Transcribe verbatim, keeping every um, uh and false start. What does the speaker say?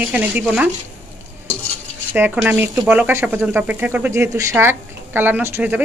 এখানে দিব না। তো এখন আমি একটু বলক আসা পর্যন্ত অপেক্ষা করবো, যেহেতু শাক কালার নষ্ট হয়ে যাবে।